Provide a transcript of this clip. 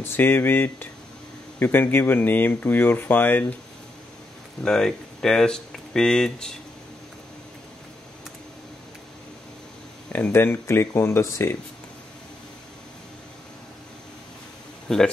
Save it. You can give a name to your file like test page and then click on the save. Let's